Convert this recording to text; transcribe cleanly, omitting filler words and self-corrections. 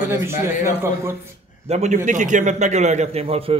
Nem is ilyet nem kapkodsz. De mondjuk Nikikémet megölelgetném, ha föl.